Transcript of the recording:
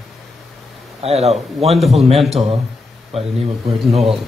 I had a wonderful mentor by the name of Burton Hall.